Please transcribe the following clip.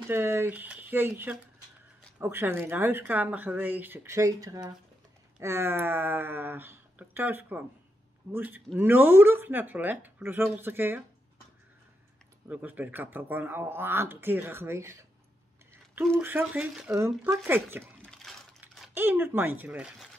Te sjezen. Ook zijn we in de huiskamer geweest, et cetera. Dat ik thuis kwam, moest ik nodig naar het toilet, voor de zoveelste keer. Want ik was bij de kapper ook al een aantal keren geweest. Toen zag ik een pakketje in het mandje liggen.